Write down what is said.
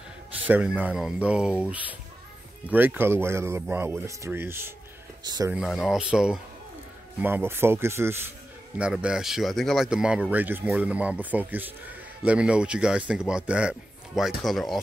79 on those. Gray colorway of the LeBron Witness 3s, 79 also. Mamba Focuses, not a bad shoe. I think I like the Mamba Rages more than the Mamba Focus. Let me know what you guys think about that. White color also.